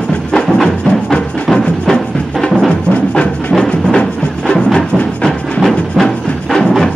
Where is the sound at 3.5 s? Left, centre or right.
Centre.